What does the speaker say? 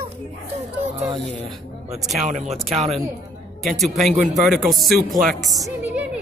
Oh yeah. Let's count him, let's count him. Gentoo Penguin vertical suplex.